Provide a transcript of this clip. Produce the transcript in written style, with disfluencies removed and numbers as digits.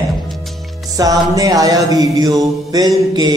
सामने आया video film के।